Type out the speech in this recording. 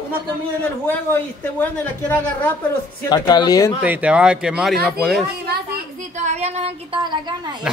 Una comida en el juego y esté buena y la quiere agarrar, pero siente que va a quemar. Está caliente y te vas a quemar y no podés. Y más si todavía no han quitado las ganas.